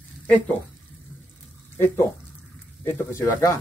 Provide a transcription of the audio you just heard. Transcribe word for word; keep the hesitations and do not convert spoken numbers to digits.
Esto, esto, esto que se ve acá.